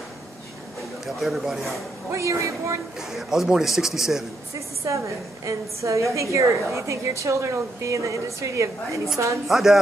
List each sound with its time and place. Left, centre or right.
1.0 s a man's voice: centre
2.0 s a woman's voice: right
3.1 s a man's voice: centre
4.6 s a woman's voice: right
9.5 s a man's voice: centre